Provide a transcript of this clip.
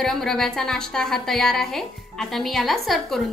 गरम रव्याचा नाश्ता हा तयार आहे. आता मी याला सर्व करून